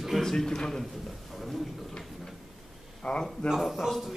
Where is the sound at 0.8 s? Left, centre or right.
Centre.